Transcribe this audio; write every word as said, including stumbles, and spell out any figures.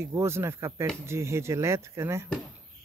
Perigoso, né? Ficar perto de rede elétrica, né?